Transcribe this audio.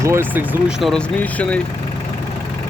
Джойстик зручно розміщений.